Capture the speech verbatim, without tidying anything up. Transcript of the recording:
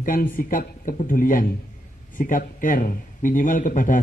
Sikap kepedulian, sikap care minimal kepada.